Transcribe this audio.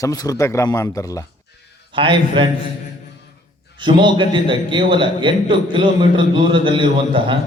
ಸಂಸ್ಕೃತ ಗ್ರಾಮ ಅಂತಾರಲ್ಲ. Hi friends, ಶಿವಮೊಗ್ಗದಿಂದ ಕೇವಲ 8 ಕಿಲೋಮೀಟರ್ ದೂರದಲ್ಲಿರುವಂತಹ.